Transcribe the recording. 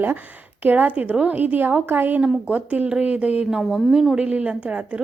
ಕೇಳಾತಿದ್ರು, ಇದು ಯಾವ ಕಾಯಿ ನಮಗೆ ಗೊತ್ತಿಲ್ಲರಿ, ಇದು ಈಗ ನಾವು ಒಮ್ಮೆ ನೋಡಿಲಿಲ್ಲ ಅಂತ ಹೇಳತ್ತಿರು.